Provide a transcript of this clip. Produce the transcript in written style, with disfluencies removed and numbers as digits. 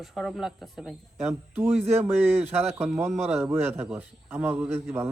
শরম লাগতেছে ভাই। এখন তুই যে এই সারাক্ষণ মন মরা হয়ে বইয়া থাকস, আমাকে কি ভালো?